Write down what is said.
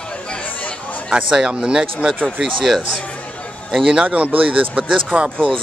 I say I'm the next MetroPCS. And you're not going to believe this, but this car pulls